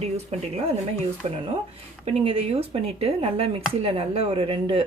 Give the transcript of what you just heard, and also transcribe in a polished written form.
Use பண்ணுறீங்களோ அந்த மாதிரி யூஸ் பண்ணணும். இப்போ நீங்கள் இதை யூஸ் பண்ணிவிட்டு நல்லா மிக்சியில் நல்லா ஒரு 2